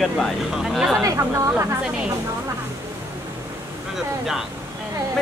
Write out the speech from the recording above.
ลื่อนไหว อันนี้ แล้วเสน่ห์ของน้องล่ะคะ หลงเสน่ห์ ของน้องล่ะคะ น่าจะทุกอย่าง เออ